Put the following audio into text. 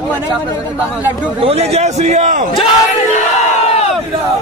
बोलिए जय श्री राम।